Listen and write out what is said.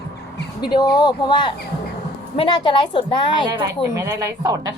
วิดีโอ เพราะว่าไม่น่าจะไลฟ์สดได้ ไม่ได้ไลฟ์ ทุกคน ไม่ได้ไลฟ์สดนะคะ